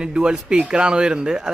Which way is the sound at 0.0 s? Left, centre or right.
Centre.